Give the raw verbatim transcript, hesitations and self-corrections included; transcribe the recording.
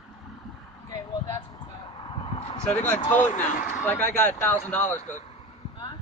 Okay, well that's what's up. So they're gonna tow it now. Like I got a thousand dollars to. Huh?